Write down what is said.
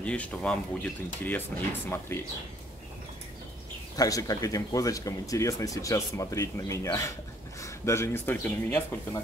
Надеюсь, что вам будет интересно их смотреть. Так же, как этим козочкам интересно сейчас смотреть на меня. Даже не столько на меня, сколько на